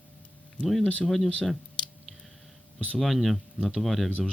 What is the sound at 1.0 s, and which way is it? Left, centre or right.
Speech, centre.